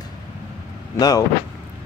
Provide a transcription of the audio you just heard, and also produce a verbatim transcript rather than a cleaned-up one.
Now.